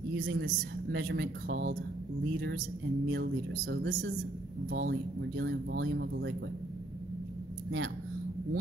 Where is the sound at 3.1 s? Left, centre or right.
Right.